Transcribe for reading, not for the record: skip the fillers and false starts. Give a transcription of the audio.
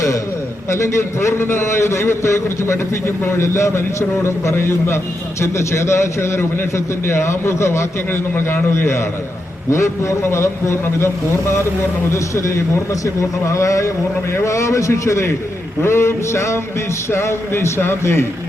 അല്ലെങ്കിൽ പൂർണ്ണനായ ദൈവത്തെ കുറിച്ച് പഠിപ്പിക്കുമ്പോൾ എല്ലാ മനുഷ്യരോടും പറയുന്ന ചിന്ത ശ്വേതാശ്വതര ഉപനിഷത്തിന്റെ ആമുഖ വാക്യങ്ങളിൽ നമ്മൾ കാണുകയാണ്. ഓം പൂർണ്ണമദം പൂർണ്ണമിദം പൂർണ്ണാത് പൂർണ്ണമുദച്യതേ പൂർണ്ണസ്യ പൂർണ്ണമാദായ പൂർണ്ണമേവാവശിഷ്യതേ. ഓം ശാന്തി ശാന്തി ശാന്തി.